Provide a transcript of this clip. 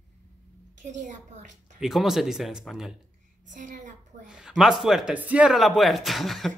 Chiudi la porta. ¿Y cómo se dice en español? Cierra la puerta. Más fuerte, cierra la puerta.